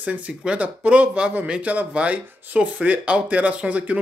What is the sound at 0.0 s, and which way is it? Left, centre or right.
Speech, right.